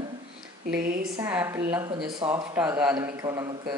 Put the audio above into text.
லேசாக ஆப்பிள்லாம் கொஞ்சம் சாஃப்டாக ஆக ஆரம்பிக்கும் நமக்கு.